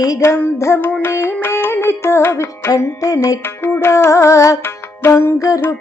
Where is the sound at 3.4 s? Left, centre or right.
Left.